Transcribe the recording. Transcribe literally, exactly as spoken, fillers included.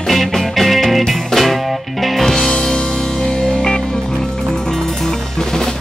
(no speech)